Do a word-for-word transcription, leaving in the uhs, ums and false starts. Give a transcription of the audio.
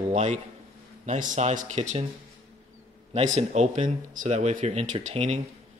Light, nice size kitchen, nice and open, so that way if you're entertaining,